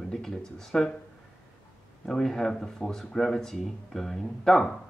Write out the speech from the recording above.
Perpendicular to the slope. Now we have the force of gravity going down.